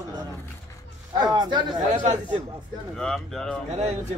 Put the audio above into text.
Garai pasi temo. Garai.